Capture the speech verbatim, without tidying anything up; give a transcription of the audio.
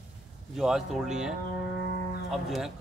जो आज तोड़ लिए हैं, अब जो है।